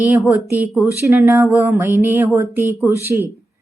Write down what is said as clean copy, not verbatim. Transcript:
होती कुशीन 9 महिने होती कुशी.